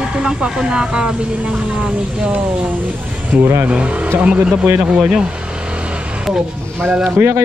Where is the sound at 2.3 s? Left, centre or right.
Right.